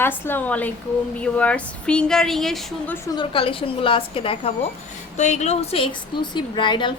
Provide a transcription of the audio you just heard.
আসসালামু আলাইকুম viewers, finger ring এর সুন্দর সুন্দর কালেকশনগুলো আজকে দেখাবো। তো এগুলো হচ্ছে এক্সক্লুসিভ ব্রাইডাল।